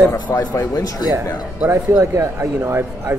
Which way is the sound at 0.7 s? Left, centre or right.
Left.